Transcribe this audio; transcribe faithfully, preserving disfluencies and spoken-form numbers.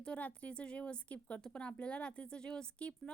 तो रात्रीचं जेवण स्किप करतो, पण आपल्याला रात्रीचं जेवण स्किप न.